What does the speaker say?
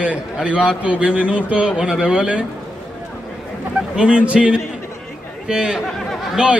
Arrivato, benvenuto onorevole Comincini, che noi.